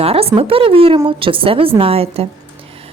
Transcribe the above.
Зараз ми перевіримо, чи все ви знаєте.